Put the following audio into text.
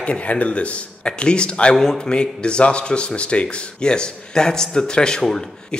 I can handle this. At least I won't make disastrous mistakes. Yes, that's the threshold. If